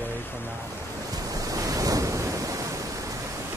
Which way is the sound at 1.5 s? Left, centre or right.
Right.